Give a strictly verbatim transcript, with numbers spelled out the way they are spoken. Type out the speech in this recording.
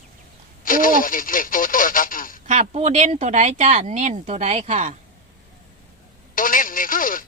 เบอร์โทรอันนี้เลขตัวโทรศัพท์ ค่ะ ปูเด่นตัวใดจ้าเน้นตัวใดค่ะ ตัวเน้นนี่คือ